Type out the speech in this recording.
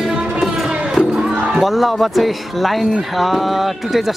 बल्ल अब चाहिँ लाइन टुटे।